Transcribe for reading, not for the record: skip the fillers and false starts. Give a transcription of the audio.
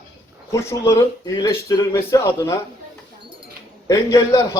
Koşulların iyileştirilmesi adına engeller.